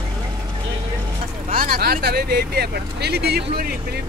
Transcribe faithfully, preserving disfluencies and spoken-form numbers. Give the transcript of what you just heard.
હા, તમે બે બે પણ પેલી બીજી ફ્લોરી પેલી.